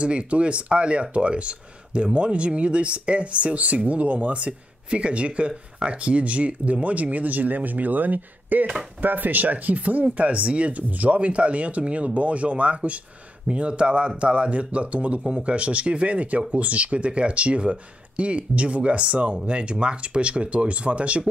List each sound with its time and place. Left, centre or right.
0.0 s speech: right